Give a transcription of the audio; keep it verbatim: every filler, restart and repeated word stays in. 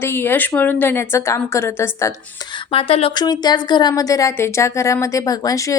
यश मिळवून देण्याचं काम करत असतात. माता लक्ष्मी त्याच घरामध्ये राहते ज्या घरामध्ये भगवान श्री.